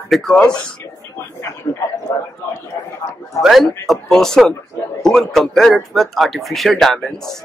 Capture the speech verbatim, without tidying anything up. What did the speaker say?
Because when a person who will compare it with artificial diamonds.